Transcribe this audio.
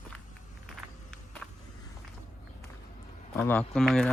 Vallahi aklıma gelen.